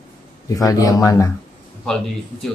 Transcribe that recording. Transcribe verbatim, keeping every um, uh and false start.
Rivaldi yang mana? Rivaldi Ucil.